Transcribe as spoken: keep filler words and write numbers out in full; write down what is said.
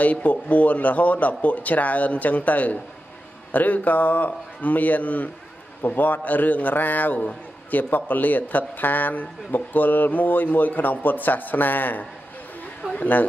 ពួកបួន រហូតដល់ពួកច្រើនអញ្ចឹងទៅ ឬក៏មានប្រវត្តិរឿងរ៉ាវជាបុគ្គលាធិដ្ឋានបុគ្គលមួយមួយក្នុងពុទ្ធសាសនានឹង។